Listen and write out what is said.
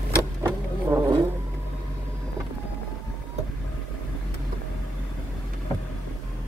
(no speech)